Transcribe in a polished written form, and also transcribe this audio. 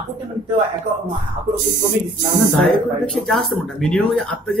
कोटी म्हणटा आंकडो खूब कमी दिसना. 10 कोटी पेक्षा जास्त म्हणटा मिनिमम. आतां.